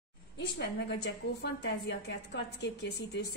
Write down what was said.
Ismerd meg a Jacko Fantáziakert Cards képkészítő.